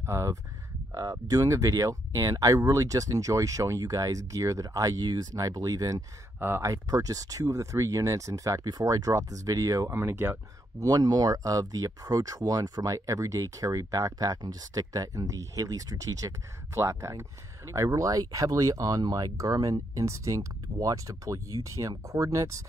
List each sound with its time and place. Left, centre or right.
0.0 s speech: right
0.9 s speech: right
6.4 s speech: right
6.7 s speech: right
9.9 s speech: right
10.8 s speech: right